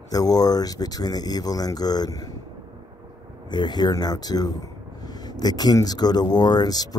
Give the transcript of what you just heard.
The wars between the evil and good, they're here now too. The kings go to war and